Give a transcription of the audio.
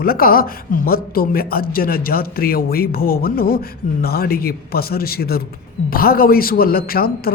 ಮೂಲಕ ಮತ್ತೊಮ್ಮೆ ಅಜ್ಜನ ಜಾತ್ರೆಯ ವೈಭವವನ್ನು ನಾಡಿಗೆ ಪಸರಿಸಿದರು. ಭಾಗವಹಿಸುವ ಲಕ್ಷಾಂತರ.